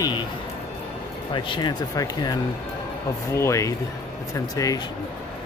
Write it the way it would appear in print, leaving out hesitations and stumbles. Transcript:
By chance, if I can avoid the temptation.